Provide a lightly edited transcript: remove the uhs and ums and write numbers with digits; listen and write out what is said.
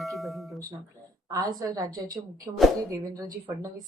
लाडकी बहीण योजना. आज राज्याचे मुख्यमंत्री देवेंद्रजी फडणवीस.